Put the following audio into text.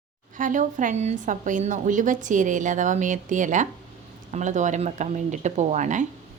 Hello friends, അപ്പോൾ ഇന്ന് ഉലുവച്ചീരയില അഥവാ മേത്തിയില നമ്മൾ തോരൻ വെക്കാൻ വേണ്ടിയിട്ട് പോവാണേ.